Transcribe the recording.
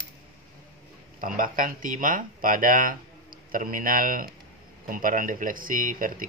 Tambahkan timah pada terminal kumparan defleksi vertikal.